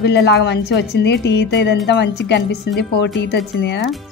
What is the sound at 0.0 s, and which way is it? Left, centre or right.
A woman's voice, left.